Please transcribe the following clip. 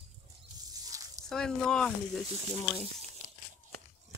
São enormes esses limões.